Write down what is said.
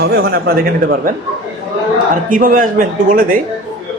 হবে, ওখানে আপনারা দেখে নিতে পারবেন। আর কিভাবে আসবেন একটু বলে দেই।